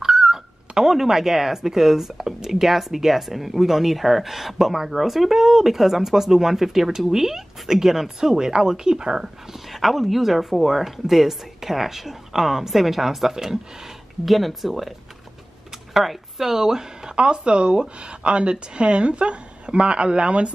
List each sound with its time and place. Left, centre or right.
0.0 s speech: centre
9.7 s speech: centre
14.2 s a woman's voice: centre
17.1 s speech: right